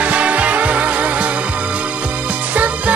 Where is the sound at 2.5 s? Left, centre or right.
Right.